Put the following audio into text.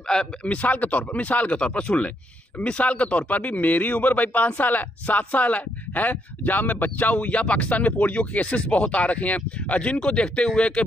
मिसाल के तौर पर सुन लें, मिसाल के तौर पर भी मेरी उम्र भाई 5 साल है, 7 साल है, जब मैं बच्चा हूँ या पाकिस्तान में पोलियो के केसेस बहुत आ रखे हैं, जिनको देखते हुए कि।